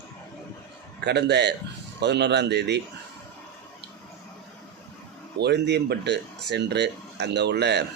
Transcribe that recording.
கடந்த 11ஆம் தேதி ஒழுந்தியம்பட்டு சென்று அங்கே உள்ள